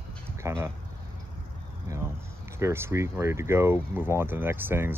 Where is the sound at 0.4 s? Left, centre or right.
Centre.